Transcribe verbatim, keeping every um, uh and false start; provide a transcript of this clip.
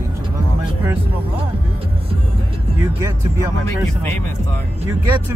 My personal vlog, dude. You get to be on my I'm gonna make you personal. famous, dog. You get to.